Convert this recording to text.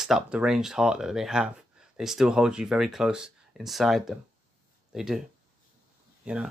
Up, deranged heart that they have, they still hold you very close inside them. They do. You know.